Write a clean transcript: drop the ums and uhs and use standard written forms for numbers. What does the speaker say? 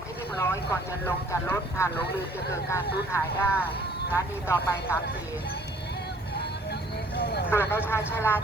ให้เรียบร้อยก่อนจะลงจากรถหากหลงลืมจะเกิดการสูญหายได้สถานีต่อไปสามเสน ส่วนในชานชาลา